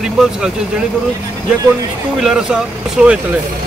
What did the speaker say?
रिंबल्स घालचे, जेणे करून जे कोण टू व्हिलर आसा स्लो येतले.